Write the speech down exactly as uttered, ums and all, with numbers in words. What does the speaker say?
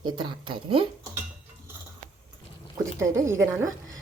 ಈ ಥರ ಹಾಕ್ತಾಯಿದ್ದೀನಿ. ಕುದೀತಾ ಇದೆ. ಈಗ ನಾನು.